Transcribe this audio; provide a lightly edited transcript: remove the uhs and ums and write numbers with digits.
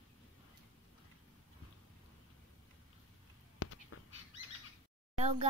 Hello.